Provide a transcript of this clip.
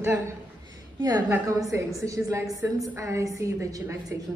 Done. Yeah, like I was saying, so she's like, since I see that you like taking